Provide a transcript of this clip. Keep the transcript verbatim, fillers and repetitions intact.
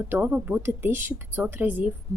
Готова бути тисячу п'ятсот разів.